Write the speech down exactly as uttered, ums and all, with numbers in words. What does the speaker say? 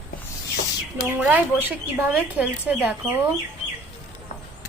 নোংরায় বসে কিভাবে খেলছে দেখো।